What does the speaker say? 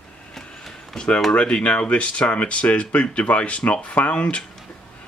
So we're ready now. This time it says boot device not found.